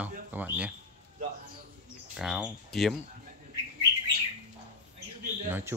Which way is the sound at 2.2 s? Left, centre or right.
Centre.